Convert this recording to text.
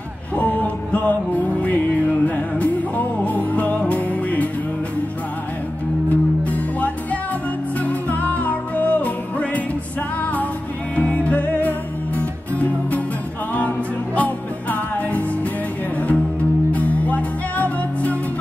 Hold the wheel and hold the wheel and drive. Whatever tomorrow brings, I'll be there. With open arms and open eyes, yeah, yeah. Whatever tomorrow.